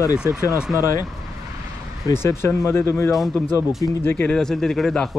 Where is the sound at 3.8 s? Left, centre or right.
Left.